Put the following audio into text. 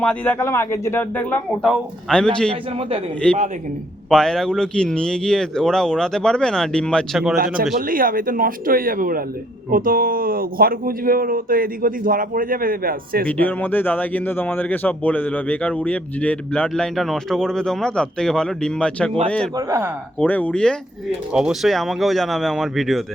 মাদি দেখালাম, আগের যেটা দেখলাম ওটাও আমি বলছি মধ্যে দেখেন, পা দেখে নিন। পায়রাগুলো কি নিয়ে গিয়ে ওরা ওড়াতে পারবে না ডিম বাচ্চা করার জন্য বেশি? করলেই হবে, তো নষ্ট হয়ে যাবে ওড়ালে, ও তো ঘর খুঁজবে, ও তো এদিক ওদিক ধরা পড়ে যাবে, ব্যাস শেষ। ভিডিওর মধ্যে দাদা কিন্তু তোমাদেরকে সব বলে দিল, বেকার উড়িয়ে ব্লাড লাইনটা নষ্ট করবে তোমরা, তার থেকে ভালো ডিম বাচ্চা করে হ্যাঁ করে উড়িয়ে অবশ্যই আমাকেও জানাবে আমার ভিডিওতে।